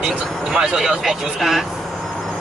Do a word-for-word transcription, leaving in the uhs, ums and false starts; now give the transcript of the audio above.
You might as well just walk to school.